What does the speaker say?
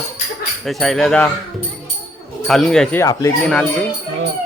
तर शैल्यादा खालून घ्यायची आपल्या इथली नाल घे.